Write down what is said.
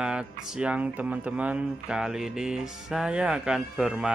Siang teman-teman, kali ini saya akan bermain.